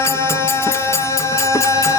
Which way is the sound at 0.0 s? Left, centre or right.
Left.